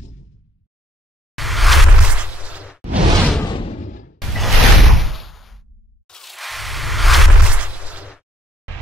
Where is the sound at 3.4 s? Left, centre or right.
Centre.